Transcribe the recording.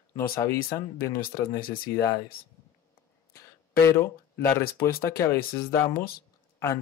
Nos avisan de nuestras necesidades. Pero la respuesta que a veces damos